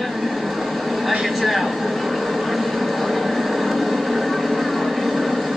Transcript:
Anche ciao.